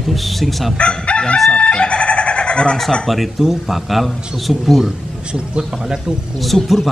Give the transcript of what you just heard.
Itu sing sabar, yang sabar. Orang sabar itu bakal subur. Subur bakal tukul. Subur.